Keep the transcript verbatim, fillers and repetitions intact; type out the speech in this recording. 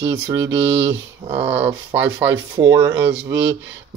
T three D uh, five five four S V.